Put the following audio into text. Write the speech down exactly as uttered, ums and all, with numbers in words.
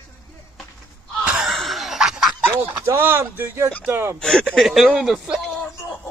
You're dumb, dude. You're dumb, bro. Hit him in the face.